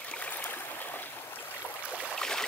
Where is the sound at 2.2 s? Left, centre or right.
Centre.